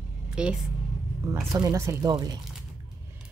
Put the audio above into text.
Es más o menos el doble.